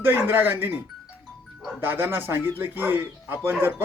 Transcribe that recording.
इंदिरा गांधींनी दादांना सांगितलं की आपण जर